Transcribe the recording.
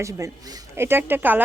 আসবেন। এটা একটা কালার।